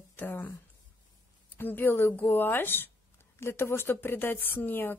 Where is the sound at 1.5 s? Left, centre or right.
Left.